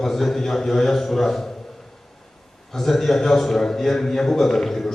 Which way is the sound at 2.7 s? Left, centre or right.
Centre.